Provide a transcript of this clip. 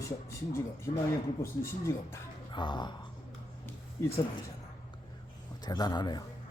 심지가 희망의 불꽃은 심지가 없다. 아, 있어 보이잖아. 대단하네요.